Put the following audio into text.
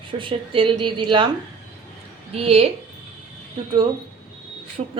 সর্ষের তেল দিয়ে দিলাম, দিয়ে দুটো শুকনো।